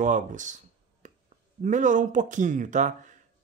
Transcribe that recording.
Jogos. Melhorou um pouquinho, tá?